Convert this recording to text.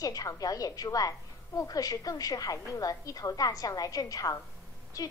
现场表演之外，木克什更是海运了一头大象来镇场。据。